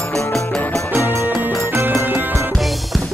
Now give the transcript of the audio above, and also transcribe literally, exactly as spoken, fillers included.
(no speech)